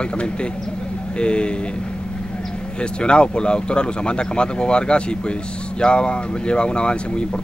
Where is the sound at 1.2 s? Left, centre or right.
Left.